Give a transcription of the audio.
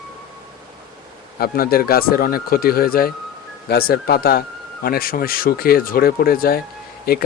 আপনাদের গাছের অনেক ক্ষতি হয়ে যায়, গাছের পাতা অনেক সময় শুকিয়ে ঝরে পড়ে যায়। এ।